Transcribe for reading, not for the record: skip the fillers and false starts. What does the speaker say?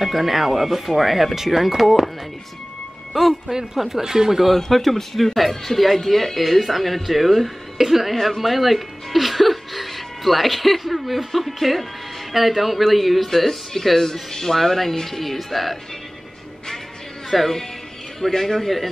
I've got an hour before I have a tutoring call and I need to plan for that too. Oh my god, I have too much to do. Okay, so the idea is I'm gonna do is I have my like blackhead removal kit, and I don't really use this because why would I need to use that? So we're gonna go ahead and